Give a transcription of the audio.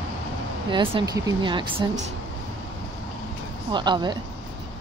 Yes, I'm keeping the accent. What of it?